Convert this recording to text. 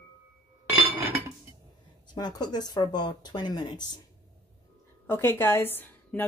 So I'm gonna cook this for about 20 minutes. Okay guys, now